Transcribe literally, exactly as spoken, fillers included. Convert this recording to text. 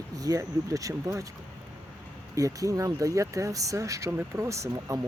Є люблячим батьком, який нам дає те все, що ми просимо, а